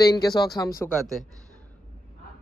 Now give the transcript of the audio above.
इनके सॉक्स हम सुखाते.